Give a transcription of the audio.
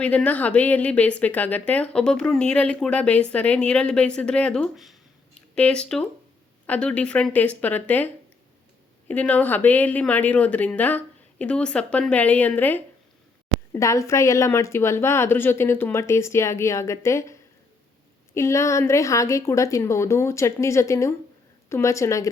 ಇದನ್ನು ಹಬೆಯಲ್ಲಿ ಬೇಯಿಸಬೇಕಾಗತ್ತೆ. ಒಬ್ಬೊಬ್ಬರು ನೀರಲ್ಲಿ ಕೂಡ ಬೇಯಿಸ್ತಾರೆ. ನೀರಲ್ಲಿ ಬೇಯಿಸಿದ್ರೆ ಅದು ಟೇಸ್ಟು ಅದು ಡಿಫ್ರೆಂಟ್ ಟೇಸ್ಟ್ ಬರುತ್ತೆ. ಇದು ನಾವು ಹಬೆಯಲ್ಲಿ ಮಾಡಿರೋದ್ರಿಂದ ಇದು ಸಪ್ಪನ್ ಬೇಳೆ ಅಂದರೆ ದಾಲ್ ಫ್ರೈ ಎಲ್ಲ ಮಾಡ್ತೀವಲ್ವ, ಅದ್ರ ಜೊತೆನೂ ತುಂಬ ಟೇಸ್ಟಿಯಾಗಿ ಆಗುತ್ತೆ. ಇಲ್ಲ ಅಂದರೆ ಹಾಗೆ ಕೂಡ ತಿನ್ಬೋದು, ಚಟ್ನಿ ಜೊತೆನೂ ತುಂಬ ಚೆನ್ನಾಗಿರುತ್ತೆ.